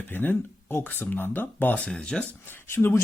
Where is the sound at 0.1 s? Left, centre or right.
Left.